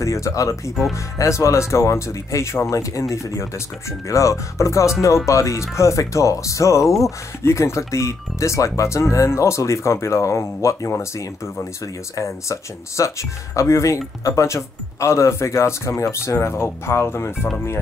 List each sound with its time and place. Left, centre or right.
0.0 s speech: left